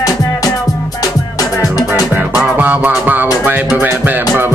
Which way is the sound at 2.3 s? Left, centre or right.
Right.